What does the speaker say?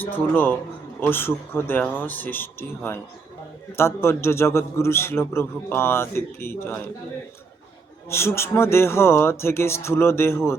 স্থূল ও সূক্ষ্ম দেহ সৃষ্টি হয়। তাৎপর্য জগৎগুরু শ্রীল প্রভুপাদ কি জয়। সূক্ষ্ম দেহ থেকে স্থূল দেহ।